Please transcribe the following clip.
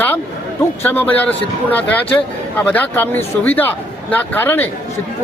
કામ ટૂંક સમયમાં બજારે સિદ્ધપુરના થયા છે. આ બધા કામની સુવિધાના કારણે સિદ્ધપુર.